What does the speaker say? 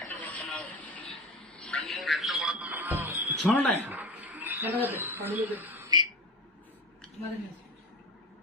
చూడండి.